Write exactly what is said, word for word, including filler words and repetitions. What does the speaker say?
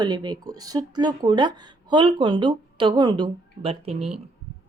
ಹೊಲಿಬೇಕು. ಸುತ್ತಲೂ ಕೂಡ ಹೊಲ್ಕೊಂಡು ತಗೊಂಡು ಬರ್ತೀನಿ.